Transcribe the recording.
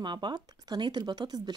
مع بعض صينية البطاطس.